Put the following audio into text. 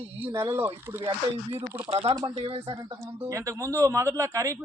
ఈ నెలలో ఇప్పుడు అంటే వీరు ఇప్పుడు ప్రధాన పంట ఏమేశారు ఇంతకు ముందు? ఇంతకు ముందు మొదట్లో ఖరీఫ్.